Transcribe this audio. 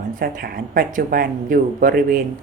สถานปัจจุบันอยู่บริเวณ